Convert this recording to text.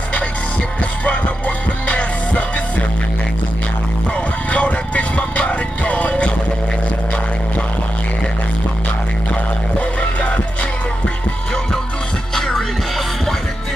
Spaceship, that's right, I work for NASA. This everything is not a fraud. I call that bitch my bodyguard. Call that bitch a bodyguard. Yeah, that's my bodyguard. Wear a lot of jewelry, you don't no new security. What's whiter than